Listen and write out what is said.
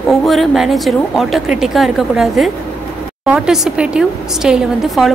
ஒவ்வொரு மேனேஜரும் ஆட்டோக்ரிட்டிக்காக இருக்கக்கூடாது, பார்ட்டிசிபேட்டிவ் ஸ்டைலை வந்து ஃபாலோ.